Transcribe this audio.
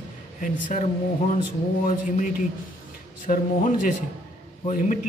And Sir Mohan's was immediately, Sir Mohan જે છે immediately.